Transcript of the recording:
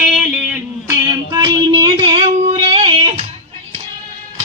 લેણું કેમ કરીને દેવું રે?